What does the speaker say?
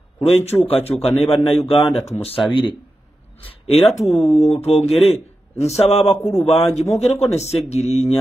Ku lw'enkyukakyuka ne Bannayuganda tumusabire. Era twongere nsaba abakulu bangi mwogereko ne Ssegirinya.